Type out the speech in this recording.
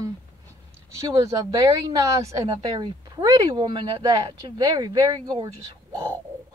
She was a very nice and a very pretty woman at that. She's very, very gorgeous. Whoa.